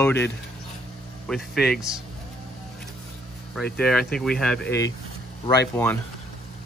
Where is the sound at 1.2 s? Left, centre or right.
Centre.